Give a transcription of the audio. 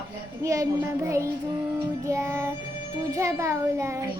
जन्मभरी तुझ्या तुझ्या पावला.